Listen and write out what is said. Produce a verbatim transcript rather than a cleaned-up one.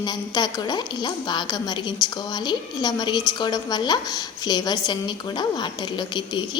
అంతా కూడా ఇలా బాగా మరిగించుకోవాలి. ఇలా మరిగించుకోవడం వల్ల ఫ్లేవర్స్ అన్నీ కూడా వాటర్లోకి దిగి.